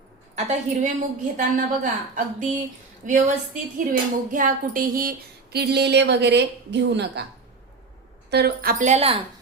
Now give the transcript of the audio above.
आता हिरवे मूग घेताना बघा, अगदी व्यवस्थित हिरवे मूग घ्या, कुठेही किडलेले वगैरे घेऊ नका. तर आपल्याला